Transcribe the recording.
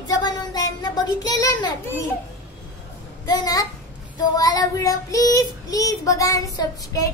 Pizza बनवताना बघितलेलं ना तुम्ही, तर ना तो वाला video please please बघा आणि सबस्क्राईब.